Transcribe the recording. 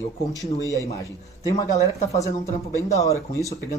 Eu continuei a imagem. Tem uma galera que tá fazendo um trampo bem da hora com isso, pegando